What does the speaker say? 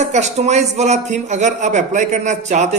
customise वाला theme अगर आप अप्लाई करना चाहते